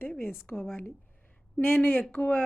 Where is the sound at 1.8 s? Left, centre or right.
Left.